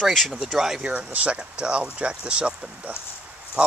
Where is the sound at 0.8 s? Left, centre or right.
Right.